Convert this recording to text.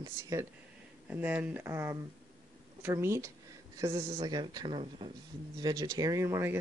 See it. And then for meat, because this is like a kind of a vegetarian one, I guess.